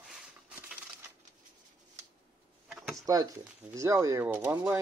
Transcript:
Кстати, взял я его в онлайн.